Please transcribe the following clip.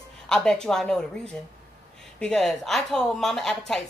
I bet you I know the reason. Because I told Mama Appetite.